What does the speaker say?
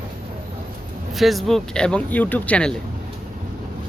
Facebook এবং YouTube চ্যানেলে।